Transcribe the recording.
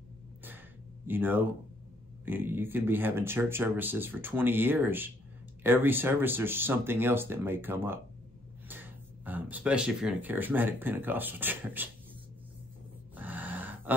You know, you can be having church services for 20 years. Every service, there's something else that may come up, especially if you're in a charismatic Pentecostal church.